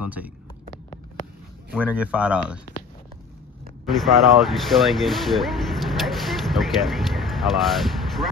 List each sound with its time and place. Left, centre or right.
0.0 s speech: centre
1.7 s speech: centre
3.8 s speech: centre